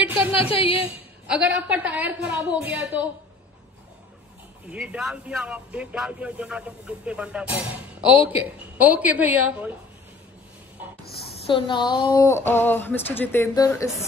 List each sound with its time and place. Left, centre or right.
0.3 s a woman's voice: left
1.3 s a woman's voice: centre
4.6 s a woman's voice: centre
11.4 s speech: centre